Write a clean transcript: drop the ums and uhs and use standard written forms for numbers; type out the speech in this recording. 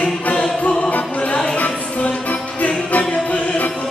Cântă cucula în izvor, cântă-ne vârful.